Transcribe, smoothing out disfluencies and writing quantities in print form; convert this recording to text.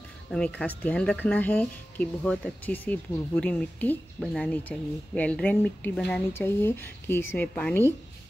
हमें खास ध्यान रखना है कि बहुत अच्छी सी भुरभुरी मिट्टी बनानी चाहिए, वेल ड्रेन मिट्टी बनानी चाहिए कि इसमें पानी।